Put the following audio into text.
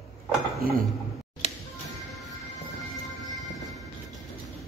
Ini.